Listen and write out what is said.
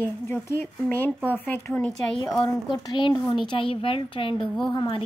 जो कि main perfect होनी चाहिए और उनको ट्रेंड होनी चाहिए, वेल ट्रेंड वो हमारी।